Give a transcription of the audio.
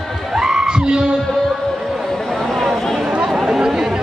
Suyo.